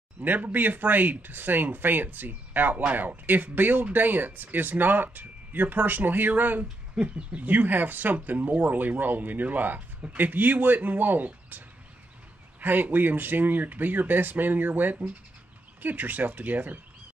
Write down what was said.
Never be afraid to sing Fancy out loud. If Bill Dance is not your personal hero, you have something morally wrong in your life. If you wouldn't want Hank Williams Jr. to be your best man in your wedding, get yourself together.